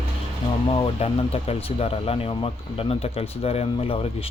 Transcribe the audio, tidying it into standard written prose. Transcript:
ನಿಮ್ಮಮ್ಮ ಡನ್ ಅಂತ ಕಳಿಸಿದಾರಲ್ಲ, ನಿಮ್ಮಮ್ಮ ಡನ್ ಅಂತ ಕಳಿಸಿದ್ದಾರೆ ಅಂದಮೇಲೆ ಅವ್ರಿಗೆ.